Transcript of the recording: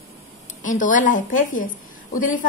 En todas las especies.